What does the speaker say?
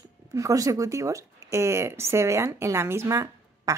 consecutivos se vean en la misma página.